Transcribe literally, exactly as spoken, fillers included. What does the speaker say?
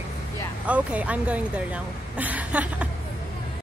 Yeah. Okay, I'm going there now.